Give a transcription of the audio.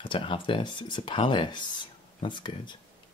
I don't have this. It's a palace. That's good.